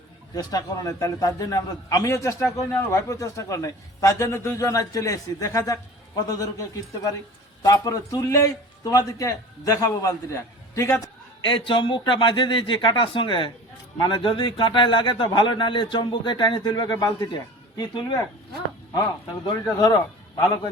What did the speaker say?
চেষ্টা করো না, তাহলে তার জন্য আমিও চেষ্টা করি না, আমার ভাইপো চেষ্টা করে নাই, তার জন্য দুজন আজ চলে এসেছি। দেখা যাক কত দূর কিনতে পারি, তারপরে তুললেই তোমাদেরকে দেখাবো বালতিটা, ঠিক আছে? এই চম্বুকটা বাঁধিয়ে দিয়েছি কাঁটার সঙ্গে, মানে যদি কাঁটায় লাগে তো ভালো, নাহলে চম্বুকে টানিয়ে তুলবে বালতিটা। কি তুলবে? হ্যাঁ, তাহলে দড়িটা ধরো ভালো করে।